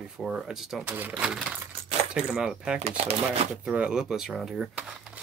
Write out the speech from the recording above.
Before. I just don't think I've ever taken them out of the package, so I might have to throw that lipless around here.